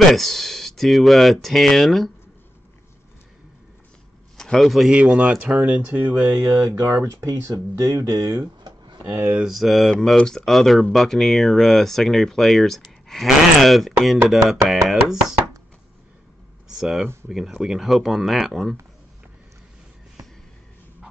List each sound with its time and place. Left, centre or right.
0.1 s speech: centre
4.4 s a man's voice: centre
4.9 s speech: centre
6.4 s speech: right
6.8 s speech: right
9.4 s speech: centre
16.7 s speech: centre